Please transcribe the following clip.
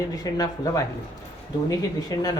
दिशेंना फुलं वाहिली. दोन्हीही दिशेंना.